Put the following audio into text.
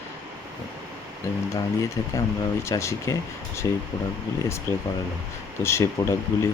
এবং দাঁড়িয়ে থেকে আমরা ওই চাষিকে সেই প্রোডাক্টগুলি স্প্রে করালাম। তো সেই প্রোডাক্টগুলি।